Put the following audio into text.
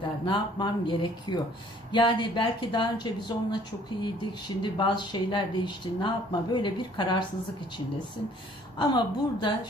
Ne yapmam gerekiyor? Yani belki daha önce biz onunla çok iyiydik, şimdi bazı şeyler değişti, ne yapma? Böyle bir kararsızlık içindesin. Ama burada